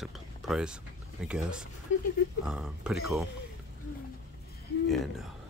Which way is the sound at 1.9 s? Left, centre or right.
Left.